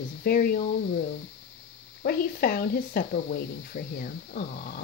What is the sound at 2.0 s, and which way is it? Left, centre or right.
Speech, left.